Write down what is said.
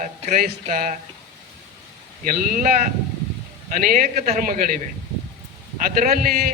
ಕ್ರೈಸ್ತ ಎಲ್ಲ ಅನೇಕ ಧರ್ಮಗಳಿವೆ. ಅದರಲ್ಲಿ.